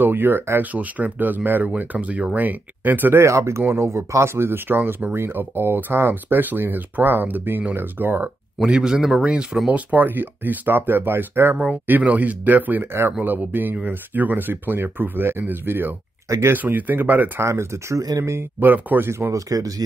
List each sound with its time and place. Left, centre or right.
0.0 s speech: right
3.3 s speech: right
8.5 s speech: centre; by 11.5 s right
11.5 s speech: centre
17.5 s speech: right
18.6 s speech: right
19.3 s speech: right